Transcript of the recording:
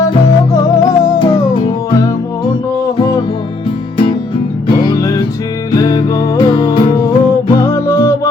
গো এমন হলো? বলেছিলে গো। ভালোবাসো।